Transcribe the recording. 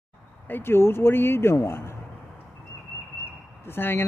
Hey, Jules, what are you doing? Just hanging